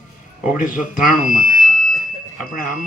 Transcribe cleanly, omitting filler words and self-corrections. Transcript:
1993માં આપણે આમ.